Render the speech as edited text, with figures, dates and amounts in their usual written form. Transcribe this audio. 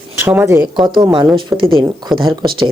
সমাজে কত মানুষ প্রতিদিন ক্ষুধার কষ্টে।